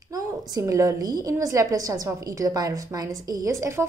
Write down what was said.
Now similarly, inverse Laplace transform of e to the power of minus as, f of